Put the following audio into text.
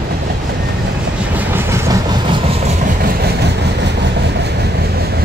(no speech)